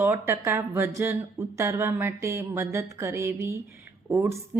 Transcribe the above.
100% વજન ઉતારવા માટે મદદ કરે એવી ઓટ્સની.